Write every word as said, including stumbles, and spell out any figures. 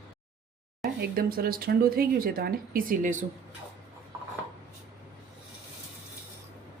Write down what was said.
એકદમ સરસ ઠંડુ થઈ ગયું છે, તો આને પીસી લેશું.